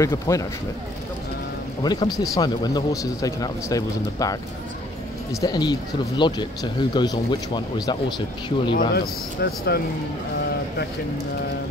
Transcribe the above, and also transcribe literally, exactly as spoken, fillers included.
Very good point, actually. And when it comes to the assignment, when the horses are taken out of the stables in the back, is there any sort of logic to who goes on which one, or is that also purely random? Oh, That's, that's done uh, back in uh,